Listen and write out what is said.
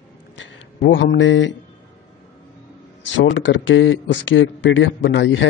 वो हमने सोल्व करके उसकी एक PDF बनाई है।